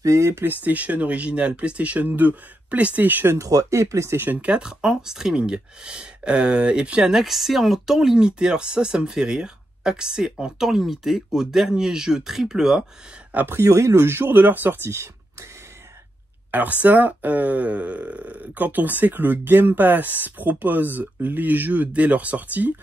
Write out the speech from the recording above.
PlayStation original, PlayStation 2, PlayStation 3 et PlayStation 4 en streaming. Et puis un accès en temps limité, alors ça, ça me fait rire. Accès en temps limité aux derniers jeux AAA, a priori le jour de leur sortie. Alors ça, quand on sait que le Game Pass propose les jeux dès leur sortie,